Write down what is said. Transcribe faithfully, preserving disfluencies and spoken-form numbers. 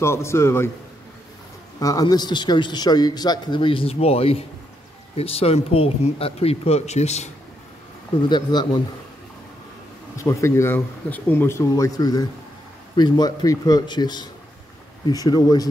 Start the survey. Uh, and this just goes to show you exactly the reasons why it's so important at pre-purchase. Look at the depth of that one. That's my fingernail. That's almost all the way through there. The reason why at pre-purchase you should always